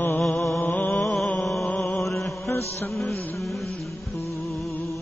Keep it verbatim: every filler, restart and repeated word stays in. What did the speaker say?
और हसन।